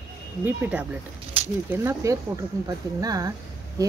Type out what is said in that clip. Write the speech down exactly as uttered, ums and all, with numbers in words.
BP tablet. இதுக்கு என்ன பேர் போட்டிருக்குன்னு பார்த்தீங்கன்னா.